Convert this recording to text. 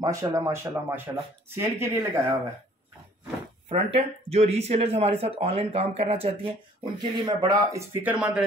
माशाल्लाह माशाल्लाह माशाल्लाह, सेल के लिए लगाया हुआ है। फ्रंट है। जो रीसेलर्स हमारे साथ ऑनलाइन काम करना चाहती हैं उनके लिए मैं बड़ा इस फिक्रमंद।